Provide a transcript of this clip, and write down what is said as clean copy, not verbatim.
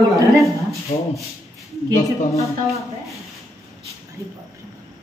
हाँ। अरे बाप रे।